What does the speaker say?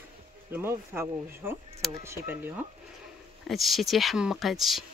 الموف ها هو وجهه حتى هو باش يبان ليهم. هادشي تيحمق هادشي.